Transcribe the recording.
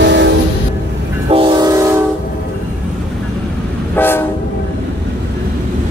(no speech)